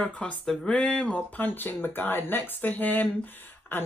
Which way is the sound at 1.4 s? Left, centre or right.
Left.